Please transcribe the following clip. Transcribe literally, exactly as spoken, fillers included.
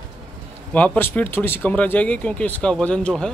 वहाँ पर स्पीड थोड़ी सी कम रह जाएगी क्योंकि इसका वज़न जो है।